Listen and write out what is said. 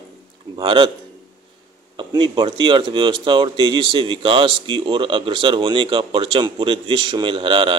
भारत अपनी बढ़ती अर्थव्यवस्था और तेज़ी से विकास की ओर अग्रसर होने का परचम पूरे विश्व में लहरा रहा।